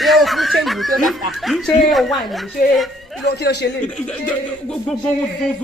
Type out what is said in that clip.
Ṣé o fún change tó lọ́fà? Ṣé o wà ní? Ṣé kí ló ṣe lè? Gbogbo.